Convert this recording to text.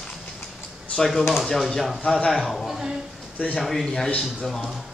帅哥帮我叫一下，他太好啊。曾祥玉，你还醒着吗？